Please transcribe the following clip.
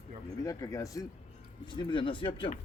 Ya bir dakika gelsin. İkisini birden nasıl yapacağım?